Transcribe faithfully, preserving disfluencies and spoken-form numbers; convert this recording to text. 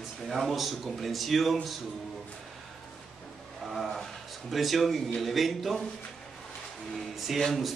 Esperamos su comprensión, su, uh, su comprensión en el evento. Y sean ustedes.